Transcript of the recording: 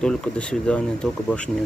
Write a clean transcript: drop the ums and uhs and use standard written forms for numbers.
Только до свидания, только больше нет.